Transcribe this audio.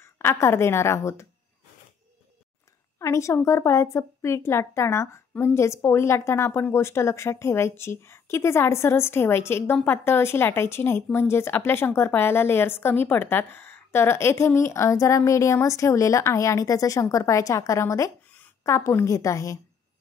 आकार देणार आहोत. आणि शंकरपाळ्याचं पीठ लाटताना म्हणजेच पोळी लाटताना आपण गोष्ट लक्षात ठेवायची की ते जाडसरच ठेवायची, एकदम पातळ अशी लाटायची नाहीत, म्हणजेच आपल्या शंकरपाळ्याला लेयर्स कमी पडतात. तर येथे मी जरा मीडियमच ठेवलेलं आहे आणि त्याचं शंकरपाळ्याच्या आकारामध्ये कापून घेत आहे.